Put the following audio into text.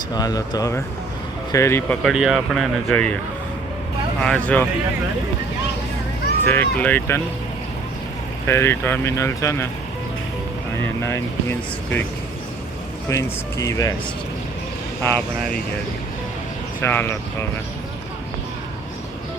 ચાલો તો હવે ફેરી પકડીએ આપણે અને જઈએ. આ જો જેક લેટન ફેરી ટર્મિનલ છે ને, અહીંયા 9 Queens Quay West. આ આપણે આવી ગયા છીએ. ચાલો તો હવે.